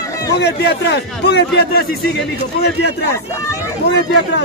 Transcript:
Pon el pie atrás, pon el pie atrás y sigue, mijo. Pon el pie atrás. Pon el pie atrás.